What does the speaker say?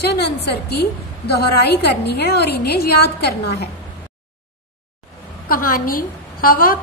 Answer की दोहराई करनी है और इन्हें याद करना है। कहानी हवा।